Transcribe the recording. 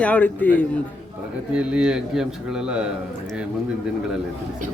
ಯಾವ ರೀತಿ? ಪ್ರಗತಿಯಲ್ಲಿ ಅಂಕಿಅಂಶಗಳೆಲ್ಲ ಮುಂದಿನ ದಿನಗಳಲ್ಲಿ ತಿಳಿಸಿ.